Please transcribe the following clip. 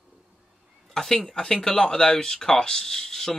I think a lot of those costs, some